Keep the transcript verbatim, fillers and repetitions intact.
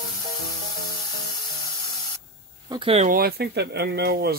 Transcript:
Okay, well, I think that end mill was